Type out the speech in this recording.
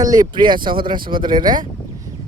ಅಲ್ಲಿ ಪ್ರಿಯ ಸಹೋದರ ಸಹೋದರಿಯರೇ.